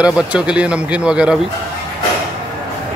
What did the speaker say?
बच्चों के लिए नमकीन वगैरह भी।